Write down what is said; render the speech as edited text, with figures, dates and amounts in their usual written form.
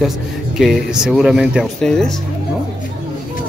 Que seguramente a ustedes, ¿no?